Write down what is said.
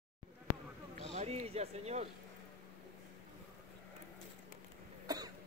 Amarilla, señor.